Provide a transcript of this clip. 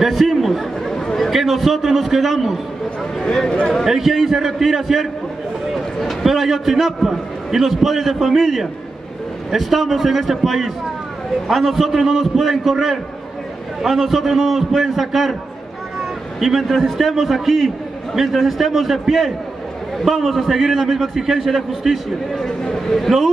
Decimos que nosotros nos quedamos. El GIEI se retira, cierto, pero Ayotzinapa y los padres de familia estamos en este país. A nosotros no nos pueden correr, a nosotros no nos pueden sacar. Y mientras estemos aquí, mientras estemos de pie, vamos a seguir en la misma exigencia de justicia. Lo